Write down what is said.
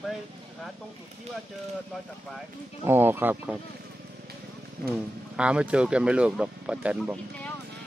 ไปหาตรงจุดที่ว่าเจอรอยตัดหวาย อ๋อครับครับ หาไม่เจอแกไม่เลิกดอกป้าแตนบอก แล้วนะ